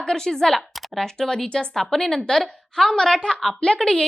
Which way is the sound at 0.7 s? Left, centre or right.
Centre.